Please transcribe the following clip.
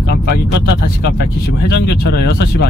깜빡이 껐다 다시 깜빡이 켜시고 회전교차로 6시.